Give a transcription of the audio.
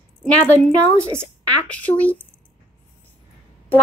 Now the nose is actually